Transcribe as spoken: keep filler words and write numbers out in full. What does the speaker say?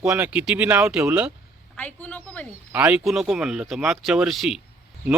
कोणा किती बी नाव ठेवलं ऐकू नको म्हणे. ऐकू नको म्हणलं. तर मागच्या वर्षी.